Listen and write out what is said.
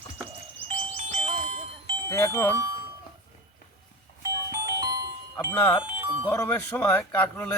তো এখন আপনার গরমের সময় কাঁকরোলের।